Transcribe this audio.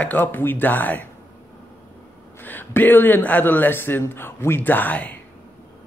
Up, we die. Barely an adolescent, we die.